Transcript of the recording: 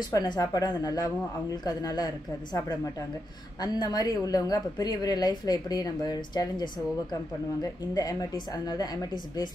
பண்ண சாப்பாடும் அது நல்லாவும் அவங்களுக்கு அது நல்லா இருக்காது, சாப்பிட மாட்டாங்க. அந்த மாதிரி உள்ளவங்க அப்போ பெரிய பெரிய லைஃப்பில் எப்படி நம்ம சேலஞ்சஸை ஓவர் கம் பண்ணுவாங்க இந்த எமட்டிஸ். அதனால தான் எமட்டிஸ்.